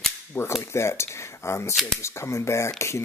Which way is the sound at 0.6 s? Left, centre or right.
Left.